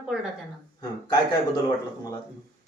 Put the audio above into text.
पडला त्यांना. हां, काय काय बदल वाटला तुम्हाला?